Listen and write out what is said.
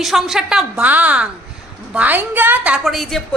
সংসারটা ভাঙ্গা, তারপরে এই যে।